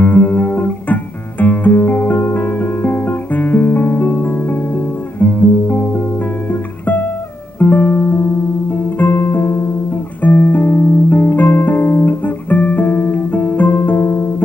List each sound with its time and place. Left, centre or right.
0.0 s music: left
10.2 s music: left